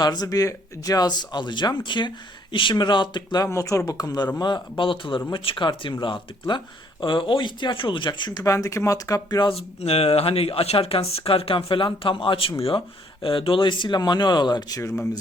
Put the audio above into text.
Tarzı bir cihaz alacağım ki işimi rahatlıkla, motor bakımlarımı, balatalarımı çıkartayım rahatlıkla. O ihtiyaç olacak. Çünkü bendeki matkap biraz hani açarken sıkarken falan tam açmıyor. Dolayısıyla manuel olarak çevirmemiz